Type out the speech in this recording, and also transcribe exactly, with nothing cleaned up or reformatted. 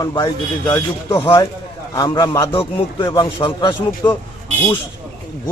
ভাই যদি জয়যুক্ত হয়, আমরা মাদক মুক্ত এবং সন্ত্রাসমুক্ত, ঘুষ।